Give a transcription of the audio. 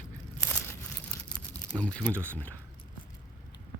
너무 기분 좋습니다.